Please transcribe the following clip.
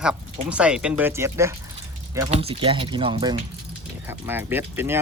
ครับ ผมใส่เป็นเบอร์ 7เด้อ เดี๋ยวผมสิแกะให้พี่น้องเบิ่งนี่ครับหมากเบ็ดเป็นแนว